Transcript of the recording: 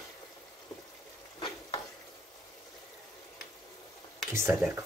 Kiszedek.